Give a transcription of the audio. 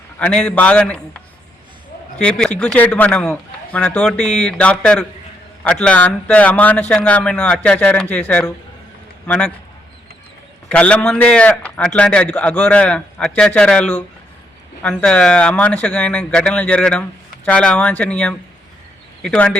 అనేది బాగా చేపి సిగ్గుచేటు. మనము మన తోటి డాక్టర్ అట్లా అంత అమానుషంగా ఆమెను అత్యాచారం చేశారు. మన కళ్ళ ముందే అట్లాంటి అఘోర అత్యాచారాలు, అంత అమానుషమైన ఘటనలు జరగడం చాలా అవాంఛనీయం. ఇటువంటి.